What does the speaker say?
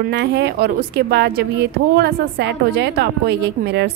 है और उसके बाद जब ये थोड़ा सा सेट हो जाए तो आपको एक एक मिरर।